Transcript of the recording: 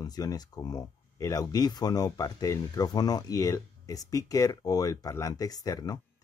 Funciones como el audífono, parte del micrófono y el speaker o el parlante externo.